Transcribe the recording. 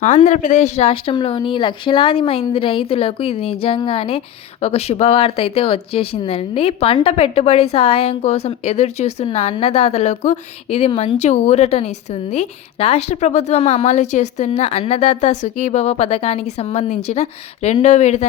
ఆంధ్రప్రదేశ్ రాష్ట్రంలోని లక్షలాది మంది రైతులకు ఇది నిజంగానే ఒక శుభవార్త అయితే వచ్చేసిందండి. పంట పెట్టుబడి సహాయం కోసం ఎదురు చూస్తున్న అన్నదాతలకు ఇది మంచి ఊరటనిస్తుంది. రాష్ట్ర ప్రభుత్వం అమలు చేస్తున్న అన్నదాత సుఖీభవ పథకానికి సంబంధించిన రెండో విడత.